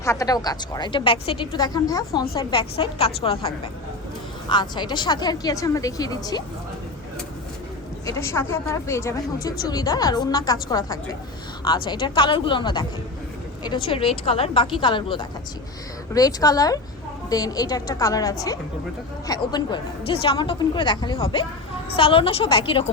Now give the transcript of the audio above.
হাতাটাও কাজ করা। এটা ব্যাক সাইড একটু দেখান ভাইয়া, front side back side কাজ করা থাকবে। আচ্ছা, এটার সাথে আর কি আছে আমরা দেখিয়ে দিচ্ছি। এটার সাথে আপনারা পেয়ে যাবেন হচ্ছে চুড়িদার আর ওড়না কাজ করা থাকবে। আচ্ছা, এটার কালারগুলো আমরা দেখাই। এটা হচ্ছে রেড কালার, বাকি কালারগুলো দেখাচ্ছি। রেড কালার, দেন এটা একটা কালার আছে। হ্যাঁ, ওপেন করে দেন, জাস্ট জামাটা ওপেন করে দেখালে হবে। সালোয়ার সব একই রকম।